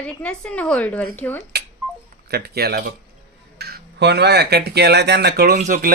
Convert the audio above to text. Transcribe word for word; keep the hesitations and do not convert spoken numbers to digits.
करीत नसेल ना होल्डवर ठेवून. कट केला बघ फोन, बघा कट केला, त्यांना कळून चुकलं.